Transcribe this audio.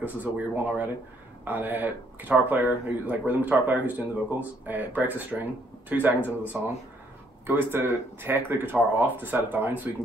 This is a weird one already. And a guitar player, who like rhythm guitar player who's doing the vocals, breaks a string 2 seconds into the song, goes to take the guitar off to set it down so he can